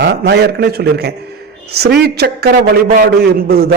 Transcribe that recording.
நான் ஏற்கனவே சொல்லியிருக்கேன், ஸ்ரீ சக்கர வழிபாடு என்பதுதான்.